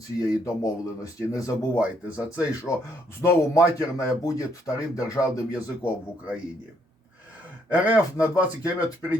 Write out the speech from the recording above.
Цієї домовленості. Не забувайте за це, що знову матерная буде вторым державним языком в Україні. РФ на 20 км впереди.